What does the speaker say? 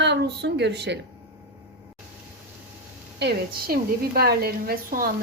Kavrulsun, görüşelim. Evet, şimdi biberlerim ve soğanlarım.